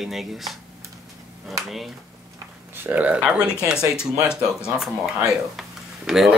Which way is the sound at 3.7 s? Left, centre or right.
Left.